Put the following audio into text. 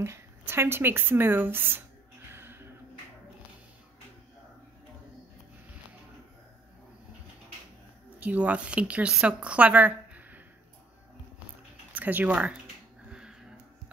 Time to make some moves. You all think you're so clever. It's because you are.